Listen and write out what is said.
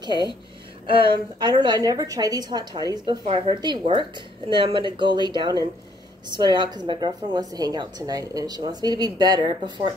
Okay. I don't know. I never tried these hot toddies before. I heard they work. And then I'm going to go lay down and sweat it out because my girlfriend wants to hang out tonight. And she wants me to be better before